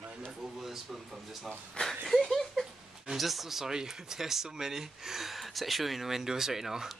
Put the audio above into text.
My leftover sperm from just now. I'm just so sorry if there's so many sexual innuendos right now.